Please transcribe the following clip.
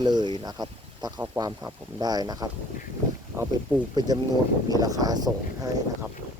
เลยนะครับทักข้อความหาผมได้นะครับ เอาไปปลูกเป็นจำนวนผมมีราคาส่งให้นะครับ